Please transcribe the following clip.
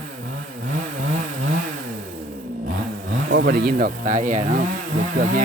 โอ้ บ่ได้ยินดอก ตาแอเนาะ เปิดเครื่องแฮง